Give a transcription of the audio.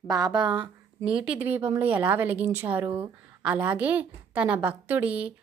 బాబా నీటి ద్వీపములు ఎలా వెలిగించారు, అలాగే తన భక్తుడి